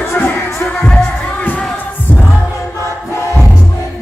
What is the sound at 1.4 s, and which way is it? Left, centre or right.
Music, centre.